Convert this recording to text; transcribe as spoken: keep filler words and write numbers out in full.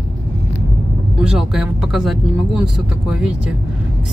Жалко, я вам показать не могу. Он все такое, видите,